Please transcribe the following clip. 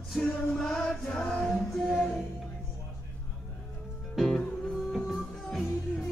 Till my dying day. Ooh, baby.